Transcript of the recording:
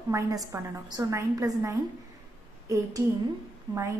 Minus பண்ணணும். So 9 plus 9 18 minus.